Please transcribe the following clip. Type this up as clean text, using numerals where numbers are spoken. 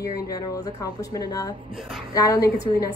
Year in general is accomplishment enough. Yeah. And I don't think it's really necessary.